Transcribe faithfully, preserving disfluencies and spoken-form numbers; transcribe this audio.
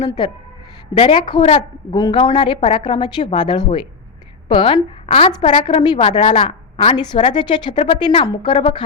नंतर दऱ्याखोऱ्यात गोंगावणारे पराक्रमाचे वादळ होय. पण आज पराक्रमी वादळाला आणि स्वराज्याच्या छत्रपतींना मुकरब.